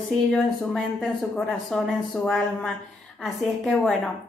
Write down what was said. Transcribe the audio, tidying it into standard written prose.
Bolsillo, en su mente, en su corazón, en su alma. Así es que bueno.